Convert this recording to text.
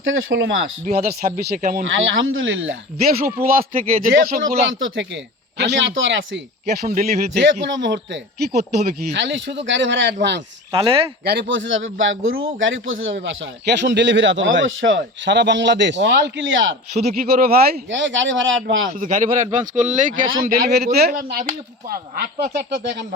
থেকে 16 মাস। 2026-এ কেমন কি? আলহামদুলিল্লাহ। দেশ ও প্রবাস থেকে যে যে কোনো দর্শকগুলো প্রান্ত থেকে আমি আতোয়ার আছি। ক্যাশ অন ডেলিভারিতে যে কোনো মুহূর্তে। কি করতে হবে কি? খালি শুধু গাড়ি ভাড়া অ্যাডভান্স। তাহলে গাড়ি পৌঁছে যাবে, গরু গাড়ি পৌঁছে যাবে বাসায়। Cash on delivery আতর ভাই। অবশ্যই। সারা বাংলাদেশ। All clear. শুধু কি করবে ভাই? গাড়ি ভাড়া অ্যাডভান্স। শুধু গাড়ি ভাড়া অ্যাডভান্স করলেই ক্যাশ অন ডেলিভারিতে। হাত পা চারটা দেখান।